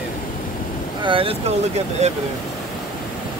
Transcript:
All right, let's go look at the evidence.